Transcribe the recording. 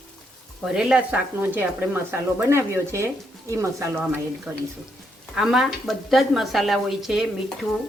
ભરેલા શાકનો જે આપણે મસાલો બનાવ્યો છે એ મસાલો આમાં એડ કરીશું. આમાં બધા જ મસાલા હોય છે, મીઠું.